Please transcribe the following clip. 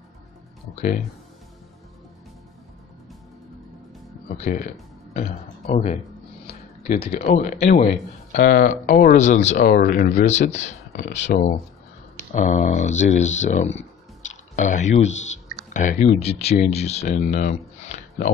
Okay. Okay. Okay. Critical. Oh, anyway, our results are inverted, so there is a huge changes in.